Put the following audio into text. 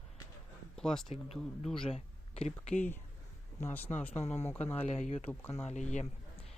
Пластик дуже кріпкий. У нас на основному каналі, YouTube каналі є.